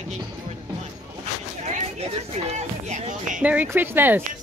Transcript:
Merry Christmas.